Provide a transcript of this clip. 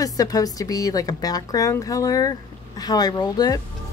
It was supposed to be like a background color, how I rolled it.